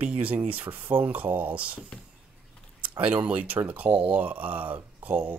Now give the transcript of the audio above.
Be using these for phone calls. I normally turn the call